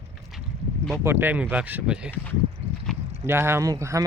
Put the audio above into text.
બપોર ટાઈમે ભાગશે પછી. જ્યાં અમુક સામે.